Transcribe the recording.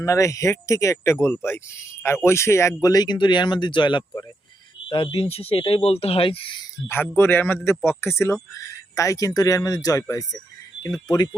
কর্নারে হেড থেকে একটা গোল পায়, আর ওই সেই এক গোলেই কিন্তু রিয়াল মাদ্রিদ জয়লাভ করে। তা দিন শেষে এটাই বলতে হয়, ভাগ্য রিয়াল মাদ্রিদের পক্ষে ছিল, তাই কিন্তু রিয়াল মাদ্রিদ জয় পাইছে। কিন্তু পরিপূর্ণ।